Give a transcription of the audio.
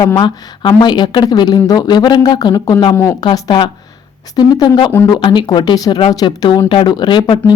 అమ్మాయి ఎక్కడికి వెళ్ళిందో వివరంగా కనుక్కుందాము, కాస్త స్థిమితంగా ఉండు అని కోటేశ్వరరావు చెప్తూ ఉంటాడు. రేపటి